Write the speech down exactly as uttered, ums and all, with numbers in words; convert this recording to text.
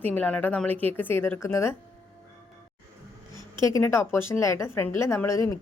തീമിലാണ് കേട്ടോ നമ്മൾ ഈ കേക്ക് ചെയ്തെടുക്കുന്നത്. കേക്കിന്റെ ടോപ്പ് പോർഷനിലായിട്ട് ഫ്രണ്ടിൽ നമ്മളൊരു.